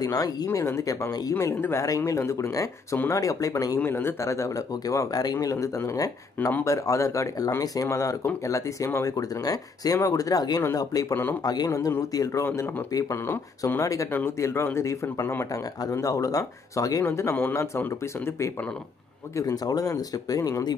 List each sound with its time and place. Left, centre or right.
0.0 s speech: left
3.8 s a man's voice: left
12.9 s speech: left
14.4 s speech: left
15.5 s speech: left
17.0 s speech: left
19.3 s speech: left